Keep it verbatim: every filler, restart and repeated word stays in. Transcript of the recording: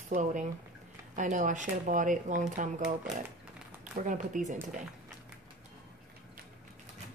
Floating. I know I should have bought it a long time ago, but we're gonna put these in today.